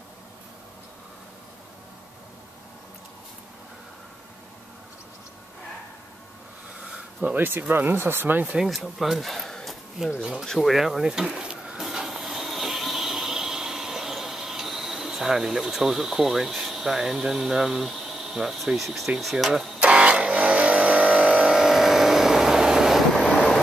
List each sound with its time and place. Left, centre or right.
7.3 s speech: right
8.6 s speech: centre
10.0 s speech: centre
10.4 s speech: centre
11.9 s a sound: centre
19.8 s vehicle: right
21.5 s vehicle: centre